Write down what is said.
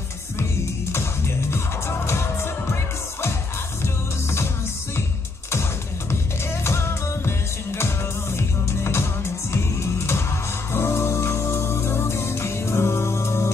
For free. Yeah. I don't got to break a sweat. I do this in my sleep. Yeah. If I'm a mansion girl, only your name on the T. Ooh, don't get me wrong.